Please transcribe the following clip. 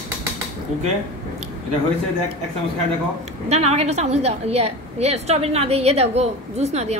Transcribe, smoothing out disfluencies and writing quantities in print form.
ওকে, এটা হয়েছে, দেখ এক চামচ খায় দেখো। না না, আমাকে একটা চামচ দাও। ইয়ে ইয়ে স্ট্রবেরি না দিয়ে ইয়ে দাও গো, জুস না দিয়ে।